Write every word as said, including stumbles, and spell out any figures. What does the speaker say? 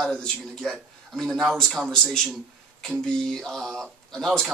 That you're gonna get. I mean, an hour's conversation can be, uh, an hour's